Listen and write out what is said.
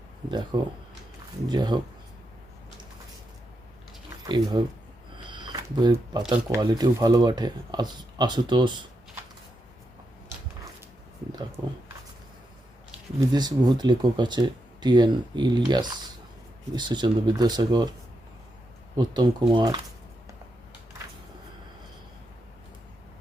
দেখো, যাই হোক, এইভাবে বইয়ের পাতার কোয়ালিটিও ভালো বটে। আশুতোষ, দেখো, বিদেশি বহুত লেখক আছে, TN Ilias, Ishwarchandra Vidyasagar, Uttam Kumar.